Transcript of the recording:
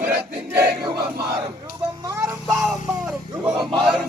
രൂപം മാറും, രൂപം മാറും, ഭാവം മാറും. രൂപം മാറും.